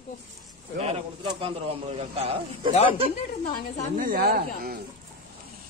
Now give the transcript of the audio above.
வேற கொடுத்துட்டு உட்காந்துருவோம் கரெக்டா. நின்னுட்டு இருந்தாங்க சாமி. என்னய்யா?